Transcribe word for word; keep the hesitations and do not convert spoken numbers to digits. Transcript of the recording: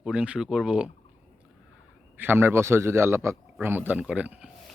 Pudding শুরু করব সামনের বছর, যদি আল্লাহ পাক রহমত দান করেন।